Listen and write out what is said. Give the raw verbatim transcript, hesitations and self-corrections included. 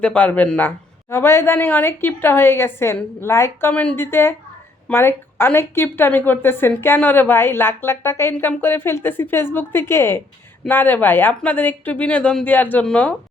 পারবেন না। সবাই ইদানিং অনেক কিপটা হয়ে গেছেন, লাইক কমেন্ট দিতে মানে অনেক কিপটামি করতেছেন। কেন রে ভাই, লাখ লাখ টাকা ইনকাম করে ফেলতেছি ফেসবুক থেকে? না রে ভাই, আপনাদের একটু বিনোদন দেওয়ার জন্য।